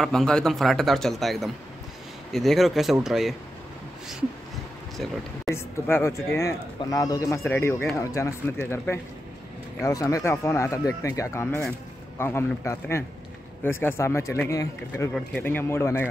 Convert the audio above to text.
पंखा एकदम फराटेदार चलता है एकदम, ये देख रहे हो कैसे उठ रहा है ये। चलो ठीक है, इस दोपहर हो चुके हैं और नहा धो के मस्त रेडी हो गए हैं और जाना सुमित के घर पे। यार उस समय का फ़ोन आया था, देखते हैं क्या काम है, काम हम निपटाते हैं, फिर उसके बाद शाम में चलेंगे क्रिकेट विकेट खेलेंगे, मूड बनेगा।